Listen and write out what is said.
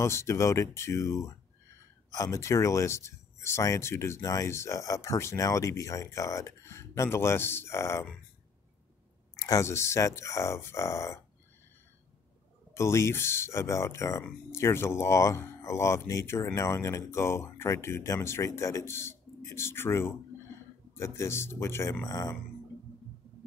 Most devoted to a materialist science who denies a personality behind God, nonetheless has a set of beliefs about here's a law of nature, and now I'm going to go try to demonstrate that it's true, that this, which I'm